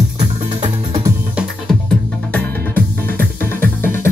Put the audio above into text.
(no speech)